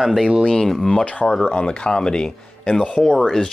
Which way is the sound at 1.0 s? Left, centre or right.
Left.